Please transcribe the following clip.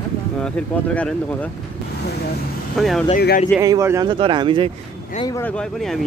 फेरि पत्रकार हो नि त म त। अनि हाम्रो दाइको गाडी चाहिँ यहीँबाट जान्छ, तर हामी चाहिँ यहीँबाट गए पनि हामी।